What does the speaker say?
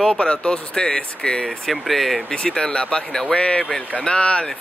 Para todos ustedes que siempre visitan la página web, el canal, el